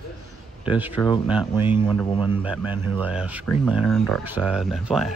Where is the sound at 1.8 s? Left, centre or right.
Centre.